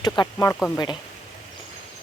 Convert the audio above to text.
Cut ಮಾಡ್ಕೊಂಬಿಡಿ.